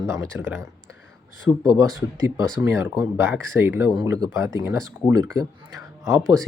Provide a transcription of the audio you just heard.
வந்து அமைச்சிருக்கிறாங்க. சூப்பராக சுற்றி பசுமையாக இருக்கும். பேக் சைடில் உங்களுக்கு பார்த்தீங்கன்னா ஸ்கூல் இருக்குது. ஆப்போசிட்.